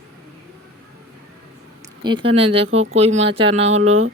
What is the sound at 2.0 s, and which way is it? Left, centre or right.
Speech, centre.